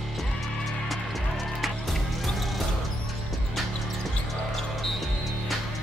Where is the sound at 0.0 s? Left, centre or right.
Centre.